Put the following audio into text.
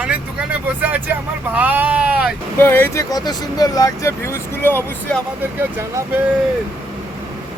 পানের দোকানে বসে আছে আমার ভাই। তো এই যে কত সুন্দর লাগছে ভিউজ গুলো, অবশ্যই আমাদেরকে জানাবেন।